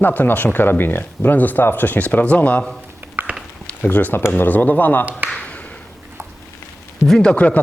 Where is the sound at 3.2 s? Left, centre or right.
Right.